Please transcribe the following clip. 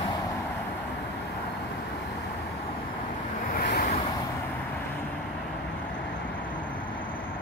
(no speech)